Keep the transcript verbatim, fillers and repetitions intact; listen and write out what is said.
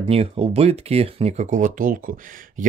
Одни убытки, никакого толку. Я